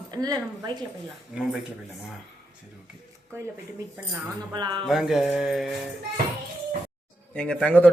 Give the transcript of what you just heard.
இல்லை, நம்ம பைக்கில் போயிடலாம். நம்ம பைக்கில் போயிடலாமா? சரி, ஓகே. கோயிலில் போயிட்டு மீட் பண்ணலாம். வாங்க போகலாம். வாங்க. எங்கள் தங்கத்தோட.